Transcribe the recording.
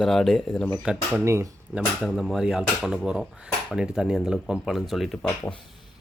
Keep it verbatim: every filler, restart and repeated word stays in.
Rod இதை நம்ம cut பண்ணி நமக்கு தகுந்த மாதிரி ஆல்ட்ரு பண்ண போகிறோம். பண்ணிவிட்டு தண்ணி அந்தளவுக்கு பம்ப் பண்ணுன்னு சொல்லிட்டு பார்ப்போம்.